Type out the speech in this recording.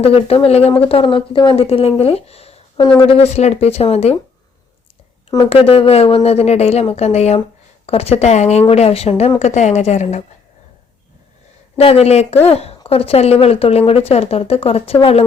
കിട്ടും. അല്ലെങ്കിൽ നമുക്ക് തുറന്നു നോക്കിയിട്ട് വന്നിട്ടില്ലെങ്കിൽ ഒന്നും കൂടി വിസിലടുപ്പിച്ചാൽ മതി. നമുക്കിത് വേവുന്നതിനിടയിൽ നമുക്ക് എന്ത് ചെയ്യാം, കുറച്ച് തേങ്ങയും കൂടി ആവശ്യമുണ്ട്. നമുക്ക് തേങ്ങ ചേരണ്ടാം. ഇത് അതിലേക്ക് കുറച്ച് അല്ലി വെളുത്തുള്ളിയും കൂടി ചേർത്ത് കൊടുത്ത് കുറച്ച് വെള്ളം.